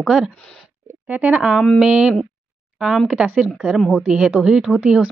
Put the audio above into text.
कर कहते हैं ना, आम की तासीर गर्म होती है तो हीट होती है।